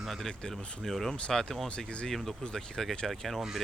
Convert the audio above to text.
Dileklerimi sunuyorum. Saatim 18'i 29 dakika geçerken 11'e.